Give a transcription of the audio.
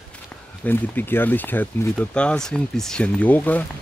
Wenn die Begehrlichkeiten wieder da sind, bisschen Yoga.